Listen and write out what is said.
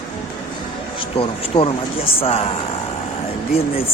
Шторм, Шторм, Одеса, Вінниця.